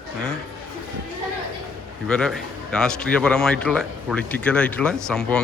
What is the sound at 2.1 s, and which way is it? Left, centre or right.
Speech, centre.